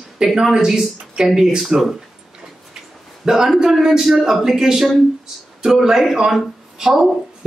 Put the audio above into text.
Technologies can be explored. The unconventional applications throw light on how